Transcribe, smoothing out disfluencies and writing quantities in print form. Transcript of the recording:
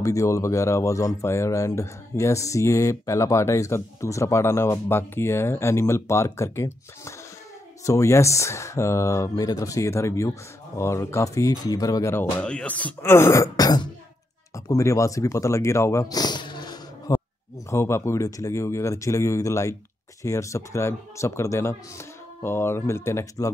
बॉबी देओल वगैरह was on fire. And yes, ये पहला पार्ट है, इसका दूसरा पार्ट आना बाकी है एनिमल पार्क करके। सो यस, मेरे तरफ से ये था रिव्यू। और काफ़ी फीवर वगैरह हो रहा है। यस, आपको मेरी आवाज़ से भी पता लग ही रहा होगा। होप आपको वीडियो अच्छी लगी होगी। अगर अच्छी लगी होगी तो like, share, subscribe सब कर देना। और मिलते हैं नेक्स्ट व्लॉग।